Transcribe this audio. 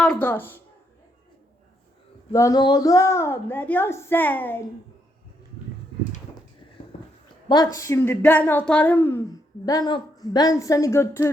Kardeş. Lan oğlum ne diyorsun sen? Bak şimdi ben atarım. Ben seni götür.